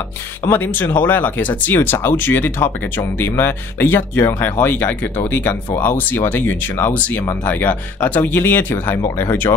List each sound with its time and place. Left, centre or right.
0.5 s speech: left